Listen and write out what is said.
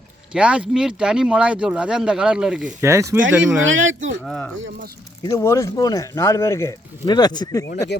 காஷ்மீர் தனி மிளகாய்த்தூள், அதான் இந்த கலரில் இருக்குது. காஷ்மீர் தனி மிளகாய். மிளகாய்த்தூள். இது ஒரு ஸ்பூனு 4 பேருக்கு. என்னடாச்சு? உனக்கே.